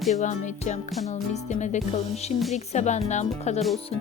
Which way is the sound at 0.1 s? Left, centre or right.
Left.